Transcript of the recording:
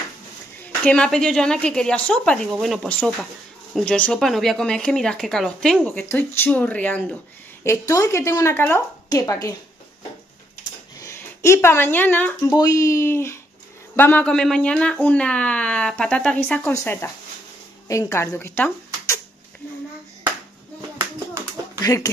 Que me ha pedido Joana que quería sopa. Digo, bueno, pues sopa. Yo sopa no voy a comer, es que mirad qué calor tengo, que estoy chorreando. Estoy que tengo una calor que pa' qué. Y para mañana vamos a comer mañana unas patatas guisadas con setas en caldo, que están. Mamá, ¿me das un poco?